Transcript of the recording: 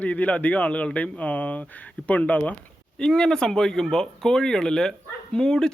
രീതിയിൽ അധികം ആളുകളുടെയും ഇപ്പോൾ ഉണ്ടാവുക. ഇങ്ങനെ സംഭവിക്കുമ്പോൾ കോഴികളിൽ മൂഡ്